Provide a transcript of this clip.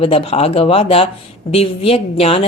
ಭಾಗವಾದ ದಿವ್ಯ ಜ್ಞಾನ.